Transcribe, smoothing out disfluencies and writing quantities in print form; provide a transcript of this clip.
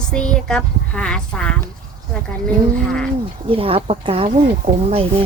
4กับ53แล้วก็15 อีหลาเอาปากกาวงกลมไว้แน่